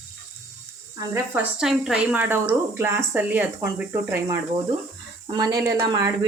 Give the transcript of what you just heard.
ಅಂದರೆ first time try ಮಾಡೋರು ಗ್ಲಾಸಲ್ಲಿ ಹತ್ಕೊಂಡ್ಬಿಟ್ಟು try ಮಾಡ್ಬೋದು. ಮನೇಲೆಲ್ಲ ಮಾಡಿಬಿಟ್ಟು.